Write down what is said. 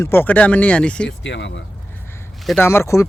পকেটে আমি নিয়ে আনিছি। এটা আমার খুবই।